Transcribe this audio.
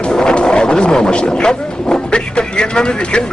Aldınız mı o maçta? Tabii Beşiktaş'ı yenmemiz için.